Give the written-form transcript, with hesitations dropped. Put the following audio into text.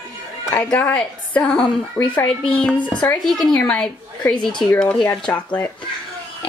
I got some refried beans. Sorry if you can hear my crazy 2-year-old. He had chocolate.